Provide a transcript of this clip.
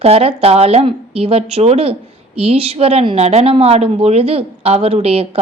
கரதாளம் இவற்றோடு ஈஸ்வரன் நடனமாடும் பொழுது அவருடைய